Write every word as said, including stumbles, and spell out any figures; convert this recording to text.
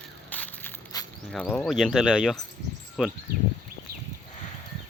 นะครับโอ้เย็นเทเลยอยู่ คุณ